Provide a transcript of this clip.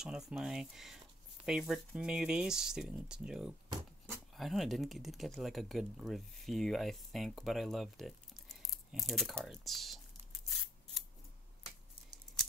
One of my favorite movies, Student Joe. I don't know, it didn't get like a good review, I think, but I loved it. And here are the cards.